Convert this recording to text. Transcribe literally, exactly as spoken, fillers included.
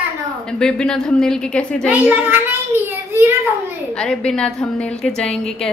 बिना थंबनेल के कैसे जाएंगे? लगाना ही नहीं है, जीरो थंबनेल। अरे बिना थंबनेल के जाएंगे कैसे?